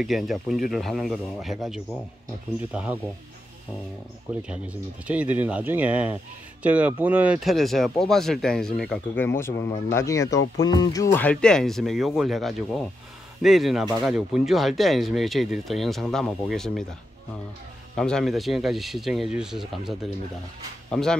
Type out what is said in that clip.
이렇게 이제 분주를 하는 거로 해가지고 분주 다 하고 그렇게 하겠습니다. 저희들이 나중에 저거 분을 털어서 뽑았을 때 아니습니까? 그걸 모습을 뭐 나중에 또 분주할 때 아니습니까? 요걸 해가지고 내일이나 봐가지고 분주할 때 아니습니까? 저희들이 또 영상 담아 보겠습니다. 감사합니다. 지금까지 시청해 주셔서 감사드립니다. 감사합니다.